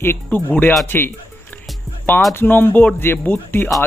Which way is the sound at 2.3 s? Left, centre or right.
Left.